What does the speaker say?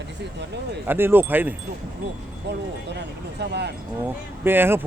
สิซื้อตัวเลย อันนี้ลูกไผนี่ ลูกบ่ลูกตัวนั้นลูกชาวบ้าน โอ้แม่คือ